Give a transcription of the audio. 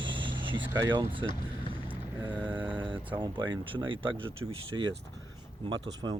Ściskający całą pajęczynę i tak rzeczywiście jest. Ma to swoją